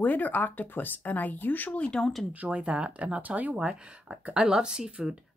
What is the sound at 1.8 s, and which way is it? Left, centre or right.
Speech, left.